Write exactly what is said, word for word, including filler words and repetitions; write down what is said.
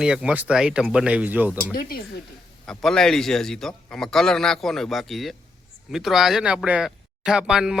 એક મસ્ત આઈટમ બનાવી, જોવ તમે. ડૂટી ફૂટી. આ પલાળી છે હજી તો, આમાં કલર નાખવાનો બાકી છે. મિત્રો, આ છે ને આપણે મીઠા પાનમાં.